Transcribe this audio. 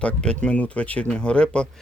Так, 5 минут вечірнього репа.